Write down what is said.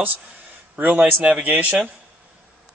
Real nice navigation.